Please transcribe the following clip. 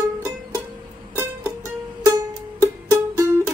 (no speech)